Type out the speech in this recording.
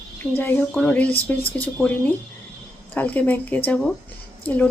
যাই হোক, কোনো রিলস ফিলস কিছু করিনি। কালকে ব্যাংকে যাব। লোন।